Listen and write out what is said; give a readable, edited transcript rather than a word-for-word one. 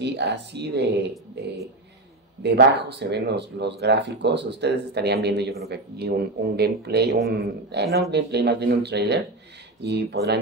Así de bajo se ven los gráficos. Ustedes estarían viendo, yo creo que aquí un gameplay, no un gameplay, más bien un trailer, y podrán.